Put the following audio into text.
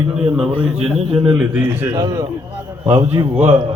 નવરી જેને જેને લીધી છે, માવજી ભુવા.